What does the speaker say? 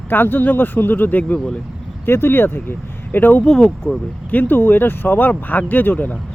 কাঞ্চনজঙ্ঘার সৌন্দর্য দেখবে বলে তেঁতুলিয়া থেকে এটা উপভোগ করবে, কিন্তু এটা সবার ভাগ্যে জোটে না।